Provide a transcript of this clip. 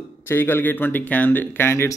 చేయగలిగేటువంటి candidates.